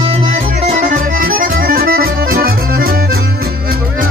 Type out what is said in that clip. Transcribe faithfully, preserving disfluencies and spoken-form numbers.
(no speech)